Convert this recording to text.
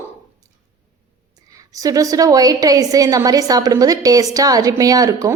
சுட சுட white rice இந்த மாதிரி சாப்பிடும்போது டேஸ்ட்டாக அருமையாக இருக்கும்.